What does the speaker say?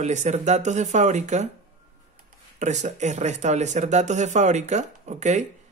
Restablecer datos de fábrica, restablecer datos de fábrica, ¿ok?